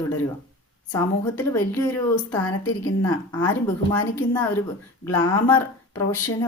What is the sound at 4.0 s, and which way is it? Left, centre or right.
A woman's voice, centre.